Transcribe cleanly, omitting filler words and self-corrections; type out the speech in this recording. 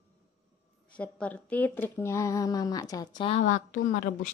Seperti triknya Mama Caca waktu merebus.